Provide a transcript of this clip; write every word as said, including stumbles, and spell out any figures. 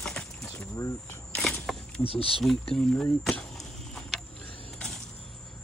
It's a root. This is sweet gum root.